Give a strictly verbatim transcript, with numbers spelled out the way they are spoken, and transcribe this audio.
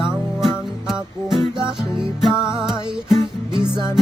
Ang akong kalipay bisan.